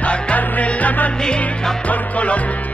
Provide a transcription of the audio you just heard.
Agarre la manija por Colón.